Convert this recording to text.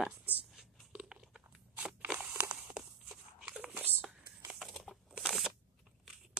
That. Oops.